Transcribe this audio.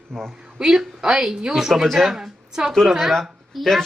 No. Will... Oj, już I kto będzie? wybieramy. Co, które? Która Wera? Ja.